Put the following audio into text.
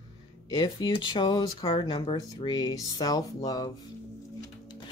If you chose card number 3, self-love.